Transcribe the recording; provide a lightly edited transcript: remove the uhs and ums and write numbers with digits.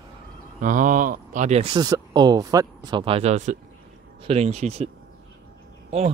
然后8点45分所拍摄是407次。哦。